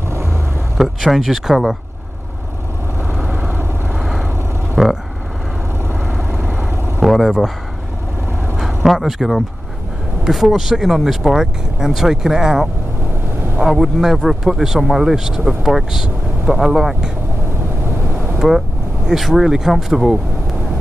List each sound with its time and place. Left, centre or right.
0.7 s speech: centre
3.3 s vehicle: centre
4.0 s vehicle: centre
4.8 s speech: centre
7.0 s speech: centre
8.5 s a sound: centre
10.2 s speech: centre
13.7 s speech: centre
18.4 s speech: centre